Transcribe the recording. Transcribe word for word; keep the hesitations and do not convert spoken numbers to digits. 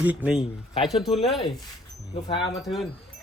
นี่ ขายชนทุนเลย ลูกค้าเอามาทืน